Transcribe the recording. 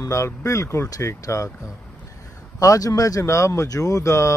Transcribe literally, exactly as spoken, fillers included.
نال بالکل ٹھیک ٹھاک ہاں۔ اج میں جناب موجود ہاں۔